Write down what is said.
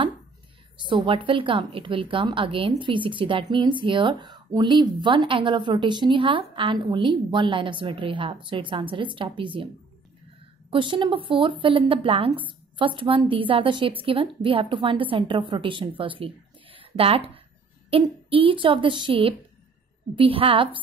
So what will come? It will come again 360. That means here only one angle of rotation you have and only one line of symmetry you have. So its answer is trapezium. Question number 4, fill in the blanks. First one, these are the shapes given. We have to find the center of rotation firstly. That in each of the shape we have